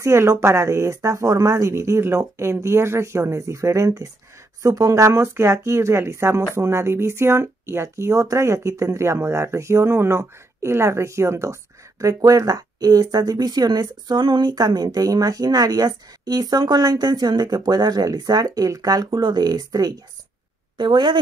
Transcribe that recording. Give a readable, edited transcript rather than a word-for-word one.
Cielo para de esta forma dividirlo en 10 regiones diferentes. Supongamos que aquí realizamos una división y aquí otra, y aquí tendríamos la región 1 y la región 2. Recuerda, estas divisiones son únicamente imaginarias y son con la intención de que puedas realizar el cálculo de estrellas. Te voy a